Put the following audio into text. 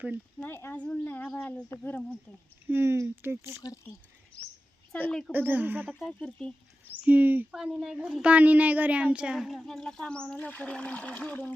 पण. नाही, अजून नाही. आभाळ आलं तर गरम होतंय. तेच. उकडते. चाललंय कपडे धुवायचं, आता काय करते? पाणी नाही घरी. पाणी नाही घरी आमच्या. ह्यांना कामावून लवकर या म्हणते जोडून.